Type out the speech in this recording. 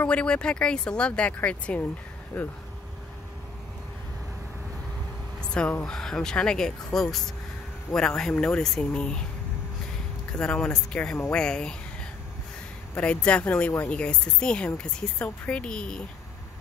Woody Woodpecker? I used to love that cartoon. Ooh. So I'm trying to get close without him noticing me because I don't want to scare him away. But I definitely want you guys to see him because he's so pretty.